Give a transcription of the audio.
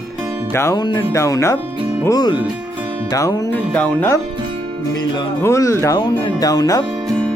Down down up, ভুল। Down down up, মিলন। ভুল। Down down up.